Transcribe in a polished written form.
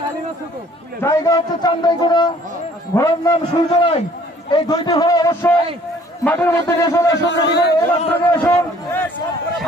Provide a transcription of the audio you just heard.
জায়গা হচ্ছে চান্দাইকোনা, ঘোড়ার নাম সূর্য রায়। এই দুইটি ঘোড়া অবশ্যই মাঠের মধ্যে নিয়ে চলে আসুন, রেডি করে এই মাত্র নিয়ে আসুন।